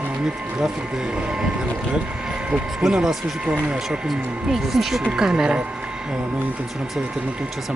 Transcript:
Un anumit grafic de lucrări. Până la sfârșitul anului, așa cum a fost Sunt și eu cu camera. Noi intenționăm să terminăm tot ce.